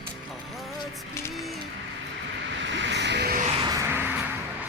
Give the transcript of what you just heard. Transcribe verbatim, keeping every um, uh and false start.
Our hearts beat to the city streets.